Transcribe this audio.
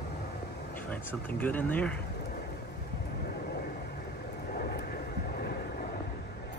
You find something good in there?